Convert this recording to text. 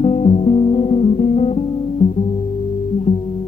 (no speech)